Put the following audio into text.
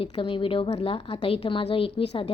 तितकं मी व्हिडिओ भरला. आता इथं माझं 21 अध्याय.